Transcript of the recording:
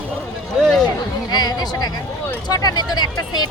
হ্যাঁ, 150 টাকা। ছটা নে, তোর একটা সেট।